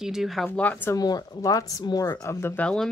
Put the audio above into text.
You do have lots more of the vellum.